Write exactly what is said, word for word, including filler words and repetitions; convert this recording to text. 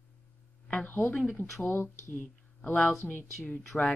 And holding the control key allows me to drag.